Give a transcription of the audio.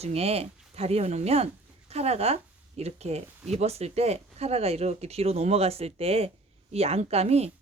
중에 다리어 놓으면 카라가 이렇게 입었을 때 카라가 이렇게 뒤로 넘어갔을 때 이 안감이